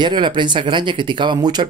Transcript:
Diario de la Prensa, Graña criticaba mucho al